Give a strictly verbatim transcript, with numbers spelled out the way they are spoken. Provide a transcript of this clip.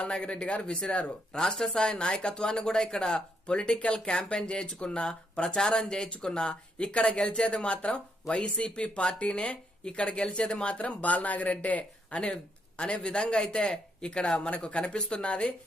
బాలనాగిరెడ్డి గారు విసిరారు. రాష్ట్ర స్థాయి నాయకత్వాన్ని కూడా ఇక్కడ పొలిటికల్ క్యాంపెయిన్ చేయించుకున్నా, ప్రచారం చేయించుకున్నా ఇక్కడ గెలిచేది మాత్రం వైసీపీ పార్టీనే, ఇక్కడ గెలిచేది మాత్రం బాలనాగిరెడ్డే అనే అనే విధంగా అయితే ఇక్కడ మనకు కనిపిస్తున్నది.